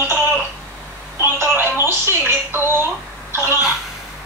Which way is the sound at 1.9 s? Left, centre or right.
Right.